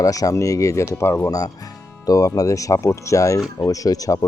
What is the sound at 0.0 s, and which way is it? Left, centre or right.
Speech, left.